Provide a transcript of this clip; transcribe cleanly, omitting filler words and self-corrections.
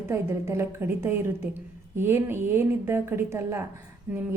ಇದ್ದರೆ ತಲೆ ಕಡಿತ ಇರುತ್ತೆ. ಏನಿದ್ದ ಕಡಿತಲ್ಲ ನಿಮಗೆ.